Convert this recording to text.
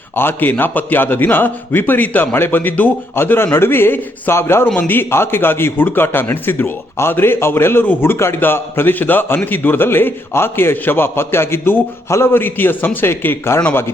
ಆಕೆ ನಾಪತ್ತೆಯಾದ ದಿನ ವಿಪರೀತ ಮಳೆ ಬಂದಿದ್ದು, ಅದರ ನಡುವೆಯೇ ಸಾವಿರಾರು ಮಂದಿ ಆಕೆಗಾಗಿ ಹುಡುಕಾಟ ನಡೆಸಿದ್ರು. ಆದರೆ ಅವರೆಲ್ಲರೂ ಹುಡುಕಾಡಿದ ಪ್ರದೇಶದ ಅನತಿ ದೂರದಲ್ಲೇ ಆಕೆಯ ಶವ ಪತ್ತೆಯಾಗಿದ್ದು ಹಲವು ರೀತಿಯ ಸಂಶಯಕ್ಕೆ ಕಾರಣವಾಗಿತ್ತು.